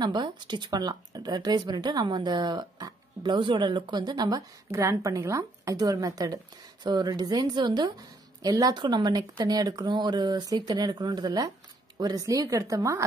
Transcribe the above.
நம்ம ஸ்டிச் பண்ணலாம். ட்ரேஸ் பண்ணிட்டு நம்ம அந்த பிளவுஸோட லுக் வந்து நம்ம கிராண்ட் பண்ணிக்கலாம். இது ஒரு மெத்தடு. ஸோ ஒரு டிசைன்ஸ் வந்து எல்லாத்துக்கும் நம்ம நெக் தனியாக எடுக்கணும், ஒரு ஸ்லீவ் தனியாக எடுக்கணுன்றதில்ல. ஒரு ஸ்லீவ்க்கு எடுத்தோமா.